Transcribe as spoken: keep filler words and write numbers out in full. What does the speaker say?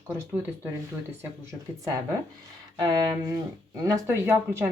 Користуєтесь, то орієнтуєтесь як вже під себе. Ем, я включаю.